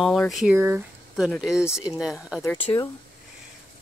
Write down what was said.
Smaller here than it is in the other two.